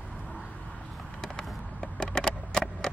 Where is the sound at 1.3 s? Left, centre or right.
Centre.